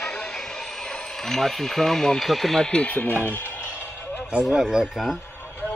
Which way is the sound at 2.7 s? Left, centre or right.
Centre.